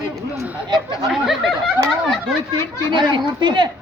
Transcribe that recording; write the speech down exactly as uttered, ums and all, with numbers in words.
একটা হাত দুই তিন তিনে তিনে।